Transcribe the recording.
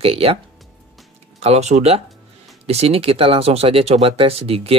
Oke ya. Kalau sudah, di sini kita langsung saja coba tes di